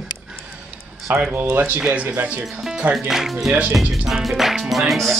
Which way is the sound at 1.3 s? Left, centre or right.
Right.